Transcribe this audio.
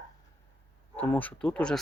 Тому що тут уже.